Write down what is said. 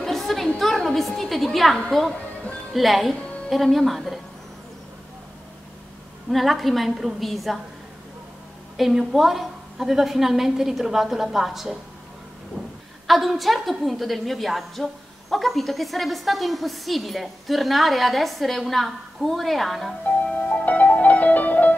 Persone intorno vestite di bianco? Lei era mia madre. Una lacrima improvvisa e il mio cuore aveva finalmente ritrovato la pace. Ad un certo punto del mio viaggio ho capito che sarebbe stato impossibile tornare ad essere una coreana.